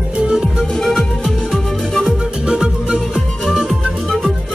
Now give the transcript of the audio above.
(no speech)